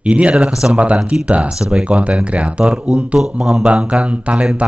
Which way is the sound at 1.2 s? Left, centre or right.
Right.